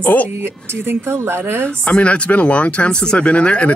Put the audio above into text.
Oh. Do you think they'll let us? I mean, it's been a long time since I've been in there, and